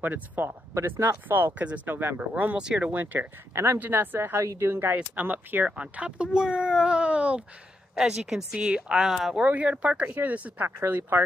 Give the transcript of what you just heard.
But it's fall. But it's not fall because it's November. We're almost here to winter. And I'm Janessa. How you doing, guys? I'm up here on top of the world. As you can see, we're over here at a park right here. This is Pat Hurley Park.